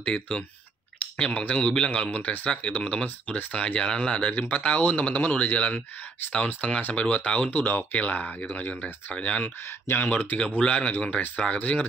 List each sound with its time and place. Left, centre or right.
0.0 s speech: centre
9.8 s speech: left
10.6 s speech: centre